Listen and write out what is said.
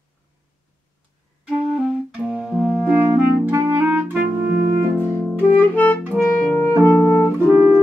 (no speech)